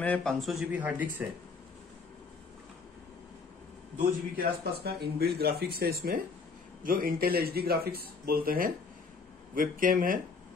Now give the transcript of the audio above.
है, 500 GB hard disk है, 2 GB के आसपास का इनबिल्ट ग्राफिक्स है इसमें, जो इंटेल HD graphics बोलते हैं। वेबकैम है।